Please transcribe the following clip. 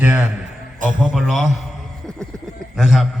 แจ้งอพบลนะครับ